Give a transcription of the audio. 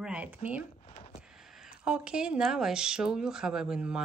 Write me. Okay, now I show you how I win money.